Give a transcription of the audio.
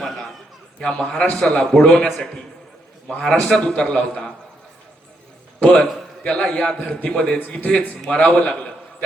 ह्या महाराष्ट्राला बुडवण्यासाठी महाराष्ट्रात उतरला होता, पण त्याला या धर्तीमध्येच इथेच मरावं लागलं.